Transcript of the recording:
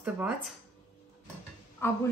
Տված։